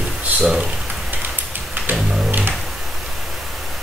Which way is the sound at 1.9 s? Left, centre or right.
Right.